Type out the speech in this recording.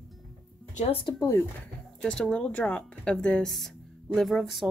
Just a bloop, just a little drop of this liver of